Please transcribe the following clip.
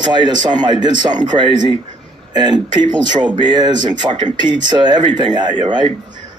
Fight or something. I did something crazy, and people throw beers and fucking pizza, everything at you, right?